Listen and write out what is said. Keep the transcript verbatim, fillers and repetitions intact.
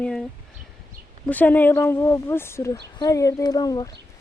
Yani. Bu sene yılan var bir sürü. Her yerde yılan var.